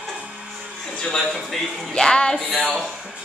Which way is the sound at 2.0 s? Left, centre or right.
Centre.